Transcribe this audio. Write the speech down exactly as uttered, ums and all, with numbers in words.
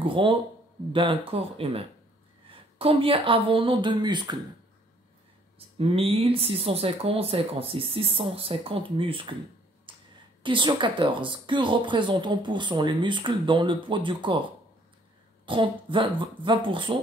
Grand d'un corps humain. Combien avons-nous de muscles? mille six cent cinquante, cinquante-six, six cent cinquante muscles. Question quatorze. Que représentent en pourcent les muscles dans le poids du corps? trente, vingt, vingt pour cent.